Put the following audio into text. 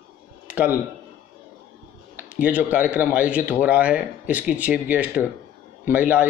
कल ये जो कार्यक्रम आयोजित हो रहा है, इसकी चीफ गेस्ट महिला।